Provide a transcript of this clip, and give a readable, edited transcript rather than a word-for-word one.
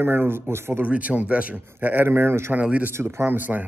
Aaron was for the retail investor. That Adam Aron was trying to lead us to the promised land.